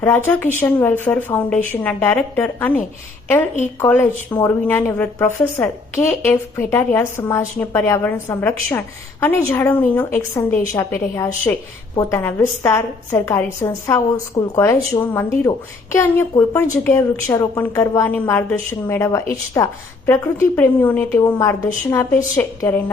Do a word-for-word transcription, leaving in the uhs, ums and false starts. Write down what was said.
રાજા Kishan welfare ફાઉન્ડેશનના director અને L E college મોરબીના નિવૃત્ત પ્રોફેસર કે એફ ભેટારિયા સમાજને પર્યાવરણ સંરક્ષણ અને જાળવણીનો એક સંદેશ આપી રહ્યા છે. પોતાના વિસ્તાર, સરકારી સંસ્થાઓ, સ્કૂલ, કોલેજો, મંદિરો કે અન્ય કોઈપણ જગ્યાએ વૃક્ષારોપણ કરવા અને માર્ગદર્શન મેળવવા ઈચ્છતા પ્રકૃતિ પ્રેમીઓને તેઓ માર્ગદર્શન આપે છે. ત્યારે.